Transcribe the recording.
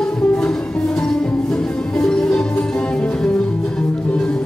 (no speech)